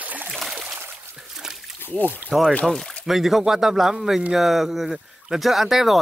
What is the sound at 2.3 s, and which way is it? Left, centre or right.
Speech, centre.